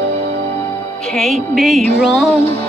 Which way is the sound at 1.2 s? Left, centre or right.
Centre.